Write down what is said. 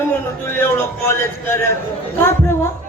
म्हणून तुला एवढं कॉलेज करायचं. का प्रभा?